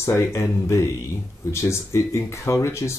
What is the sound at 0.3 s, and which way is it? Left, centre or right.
Speech, left.